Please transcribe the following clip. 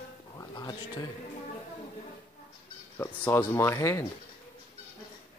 Quite large too. About the size of my hand.